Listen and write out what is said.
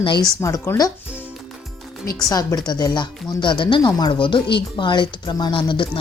Nice ಮಾಡಿಕೊಂಡು mix ಆಗಿಬಿಡ್ತದೆಲ್ಲ. ಮುಂದೆ ಅದನ್ನು ನಾವು ಮಾಡ್ಬೋದು. ಈಗ ಭಾಳ ಇತ್ತು ಪ್ರಮಾಣ ಅನ್ನೋದಕ್ಕೆ.